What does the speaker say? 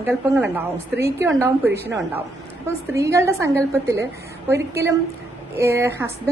സങ്കല്പങ്ങളുണ്ടാവും, സ്ത്രീക്കും ഉണ്ടാവും പുരുഷനും ഉണ്ടാവും. അപ്പോൾ സ്ത്രീകളുടെ സങ്കല്പത്തിൽ ഒരിക്കലും ഹസ്ബൻഡ്